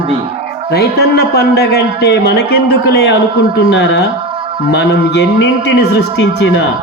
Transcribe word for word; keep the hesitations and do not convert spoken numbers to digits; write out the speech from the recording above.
రైతన్న పండగంటే మనకెందుకులే అనుకుంటున్నారా? మనం ఎన్నింటిని సృష్టించినా.